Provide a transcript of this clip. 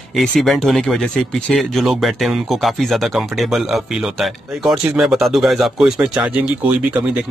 AC vent होने की वजह से पीछे जो लोग बैठते हैं उनको काफी ज्यादा कंफर्टेबल फील होता है। एक और चीज मैं बता दूं गाइस आपको, इसमें चार्जिंग की कोई भी कमी देखने